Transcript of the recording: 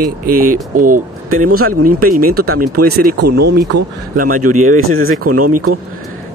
O tenemos algún impedimento, también puede ser económico, la mayoría de veces es económico.